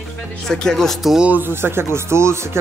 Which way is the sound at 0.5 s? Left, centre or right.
Centre.